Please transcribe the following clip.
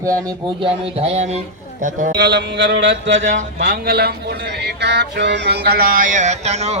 પૂજામિ, ધ્યાયામિ તતો. Mangalam ગરુડધ્વજ Mangalam. પુનરીકાક્ષો મંગલાય તનો.